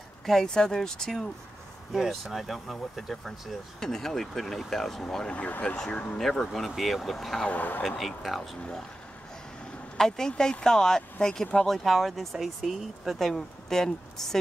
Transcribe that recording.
Okay, so there's two. Yes, and I don't know what the difference is. In the hell you put an 8,000 watt in here, because you're never going to be able to power an 8,000 watt. I think they thought they could probably power this AC, but they were then